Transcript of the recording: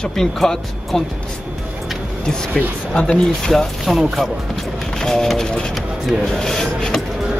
Shopping cart contents. This space underneath the tonneau cover, like this.